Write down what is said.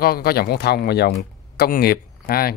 Có dòng phổ thông và dòng công nghiệp.